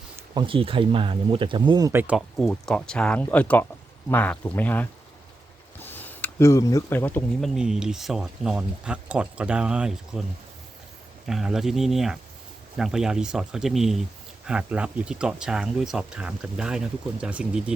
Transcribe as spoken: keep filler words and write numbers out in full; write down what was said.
บางทีใครมาเนี่ยมัวแต่จะมุ่งไปเกาะกูดเกาะช้างเอ้ยเกาะหมากถูกไหมฮะ ลืมนึกไปว่าตรงนี้มันมีรีสอร์ทนอนพักผ่อนก็ได้ทุกคน อ่าแล้วที่นี่เนี่ย นางพญารีสอร์ทเขาจะมีหาดลับอยู่ที่เกาะช้างด้วยสอบถามกันได้นะทุกคนจากสิ่งดีๆ